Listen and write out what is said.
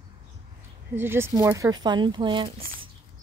These are just more for fun plants.